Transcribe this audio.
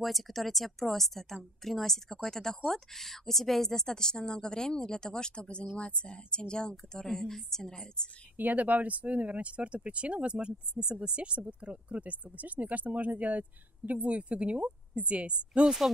Работе, которая тебе просто там приносит какой-то доход, у тебя есть достаточно много времени для того, чтобы заниматься тем делом, которое тебе нравится. И я добавлю свою, наверное, четвертую причину. Возможно, ты не согласишься, будет круто, если согласишься. Мне кажется, можно делать любую фигню здесь. Ну, условно,